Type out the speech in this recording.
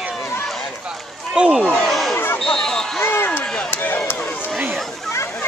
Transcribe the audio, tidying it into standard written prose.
Oh! Man.